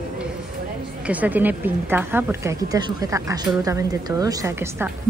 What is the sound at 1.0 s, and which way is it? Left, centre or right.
A woman's voice, centre.